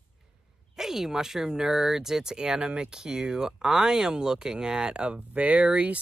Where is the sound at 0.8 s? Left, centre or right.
Centre.